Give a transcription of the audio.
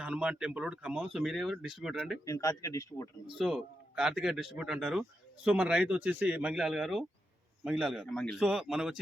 Hanuman temple road, Khammam. So మీరేవరు distributor అండి? నేను Karthika distributor. So Karthikeya distributor అంటారు. So మన రైతు వచ్చేసి మంగిలాల్ గారు. మంగిలాల్ గారు. మంగిలాల్. సో మనం వచ్చి.